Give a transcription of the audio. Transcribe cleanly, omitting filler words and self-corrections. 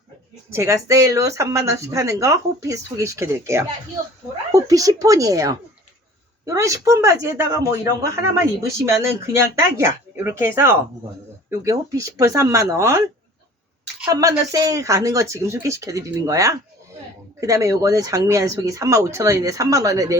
제가 세일로 3만원씩 하는 거 호피 소개시켜 드릴게요. 호피 시폰이에요. 이런 시폰 바지에다가 뭐 이런 거 하나만 입으시면은 그냥 딱이야. 이렇게 해서 요게 호피 시폰 3만원. 3만원 세일 가는 거 지금 소개시켜 드리는 거야. 그 다음에 요거는 장미 한 송이 35,000원인데 3만원에.